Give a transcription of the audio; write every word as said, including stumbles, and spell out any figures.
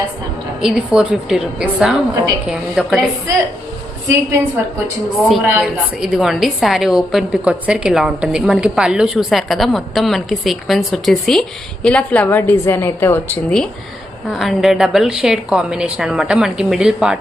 ఇది four fifty రూపీసా? Okay, ఇది ఒకటి. Plus sequence work వచ్చింది ఓవరాల్ గా. సీక్వెన్స్. ఇదిగోండి, శారీ ఓపెన్ పిక్ వచ్చేసరికి ఇలా ఉంటుంది. మనకి పల్లు చూసారు కదా, మొత్తం మనకి సీక్వెన్స్ వచ్చేసి ఇలా ఫ్లవర్ డిజైన్ అయితే వచ్చింది. And double shade combination అనమాట మనకి మిడిల్ పార్ట్.